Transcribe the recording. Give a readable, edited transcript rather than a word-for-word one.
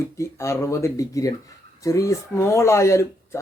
160 ഡിഗ്രിയാണ്. ചെറിയ സ്മോൾ ആയാലും.